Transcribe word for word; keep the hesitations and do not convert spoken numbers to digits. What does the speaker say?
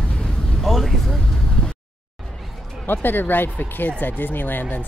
Oh, look at that. What better ride for kids at Disneyland than